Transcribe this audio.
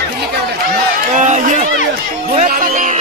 ये।